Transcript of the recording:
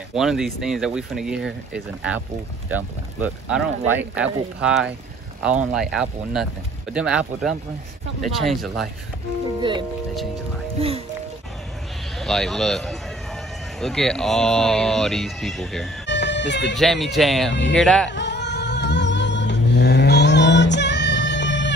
One of these things that we finna get here is an apple dumpling. Look, I don't like apple pie. I don't like apple nothing. But them apple dumplings, they change your life. Good. They change your life. Like, look. Look at all these people here. This the Jammy Jam. You hear that?